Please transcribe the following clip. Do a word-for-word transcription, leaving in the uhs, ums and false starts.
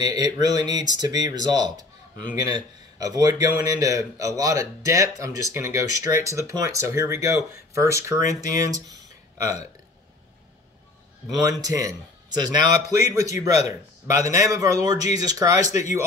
It really needs to be resolved. I'm gonna avoid going into a lot of depth. I'm just gonna go straight to the point. So here we go. First Corinthians uh, one ten. It says, "Now I plead with you, brethren, by the name of our Lord Jesus Christ, that you